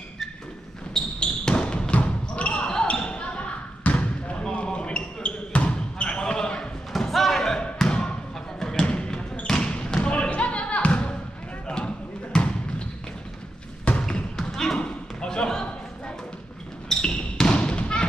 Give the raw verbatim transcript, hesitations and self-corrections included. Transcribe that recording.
好球。